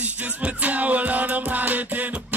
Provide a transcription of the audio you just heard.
Just put towel on, I'm hotter than a.